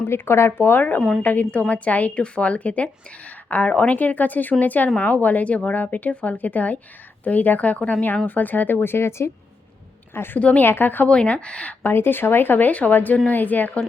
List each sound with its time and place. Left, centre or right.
0.1 s speech: left
0.6 s a woman's voice: left
10.4 s a woman's voice: left
10.7 s speech: left
11.1 s a woman's voice: centre
11.8 s speech: left